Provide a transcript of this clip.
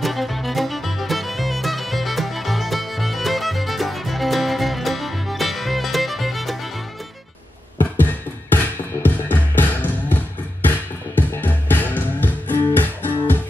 (no speech)